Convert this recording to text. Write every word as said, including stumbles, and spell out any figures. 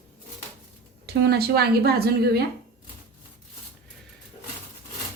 ठेवून अशी वांगी भाजून घेऊया.